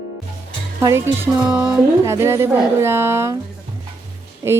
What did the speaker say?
হরে কৃষ্ণ, রাধে রাধে বন্ধুরা। এই।